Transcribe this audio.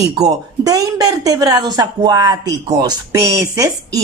De invertebrados acuáticos, peces y